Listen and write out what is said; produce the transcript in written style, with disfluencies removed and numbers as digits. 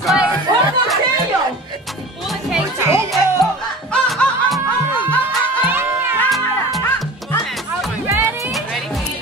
Un cuchillo. Pull the cake off. Are we ready? Ready?